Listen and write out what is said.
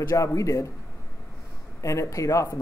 A job we did, and it paid off in